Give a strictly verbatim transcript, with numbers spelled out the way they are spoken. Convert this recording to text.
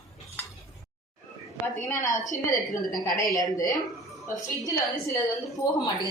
பார்த்தீங்கன்னா நான் சின்னது எடுத்துகிட்டு வந்துட்டேன் கடையிலேருந்து. இப்போ ஃப்ரிட்ஜில் வந்து சிலது வந்து போக மாட்டேங்குது.